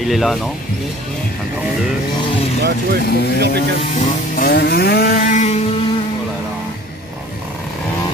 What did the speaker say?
Il est là, non? 52. Ouais, tu vois, il faut plusieurs bécanes. Oh là là.